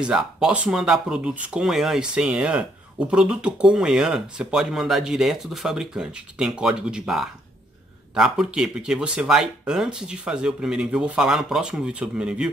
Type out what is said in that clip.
Posso mandar produtos com EAN e sem EAN? O produto com EAN, você pode mandar direto do fabricante, que tem código de barra. Tá? Por quê? Porque você vai, antes de fazer o primeiro envio, eu vou falar no próximo vídeo sobre o primeiro envio.